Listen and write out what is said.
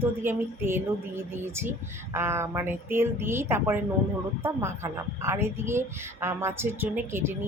তো ওদিকে আমি তেলও দিয়ে দিয়েছি, মানে তেল দিয়েই তারপরে নুন হলুদটা মাখালাম। আর এদিকে মাছের জন্যে কেটে নিয়ে।